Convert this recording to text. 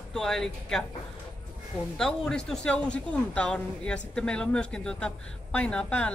Eli kuntauudistus ja uusi kunta on. Ja sitten meillä on myöskin painaa päälle.